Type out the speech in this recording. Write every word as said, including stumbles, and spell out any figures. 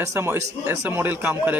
ऐसा ऐसा मॉडल काम करेगा।